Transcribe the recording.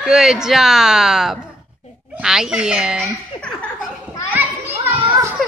Good job. Hi, Ian.